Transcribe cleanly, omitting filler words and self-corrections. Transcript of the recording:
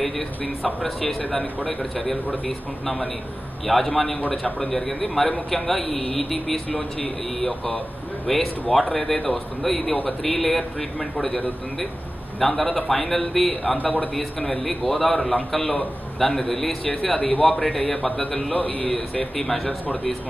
చేసి దీన్ని సప్రెస్ చేసేదానికి కూడా ఇక్కడ చర్యలు కూడా తీసుకుంటున్నామని యాజమాన్యం కూడా చెప్పడం జరిగింది. మరి ముఖ్యంగా ఈ ఈటీపీస్లోంచి ఈ యొక్క వేస్ట్ వాటర్ ఏదైతే వస్తుందో ఇది ఒక 3 లేయర్ ట్రీట్మెంట్ కూడా జరుగుతుంది. దాని తర్వాత ఫైనల్ది అంతా కూడా తీసుకుని వెళ్ళి గోదావరి లంకల్లో దాన్ని రిలీజ్ చేసి అది ఇవాపరేట్ అయ్యే పద్ధతుల్లో ఈ సేఫ్టీ మెజర్స్ కూడా తీసుకుంటున్నాం.